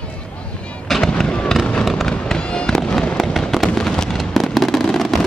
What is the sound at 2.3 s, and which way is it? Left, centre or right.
Fireworks, left.